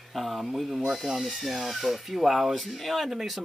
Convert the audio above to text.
We've been working on this now for a few hours. You know, I had to make some